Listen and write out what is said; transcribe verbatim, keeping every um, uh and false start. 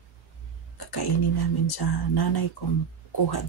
Kakainin namin sa nanay kong kuha.